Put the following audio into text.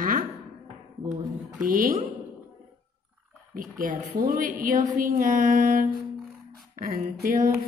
Gunting. Be careful with your finger until.